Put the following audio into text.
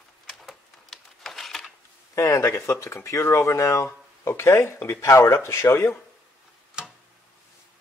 And I can flip the computer over now. Okay, let me power it up to show you.